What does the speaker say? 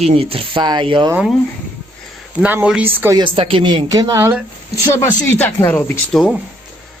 Trwają. Namolisko jest takie miękkie, no ale trzeba się i tak narobić tu.